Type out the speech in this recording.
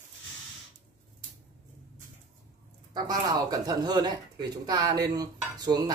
Các bác nào cẩn thận hơn ấy thì chúng ta nên xuống.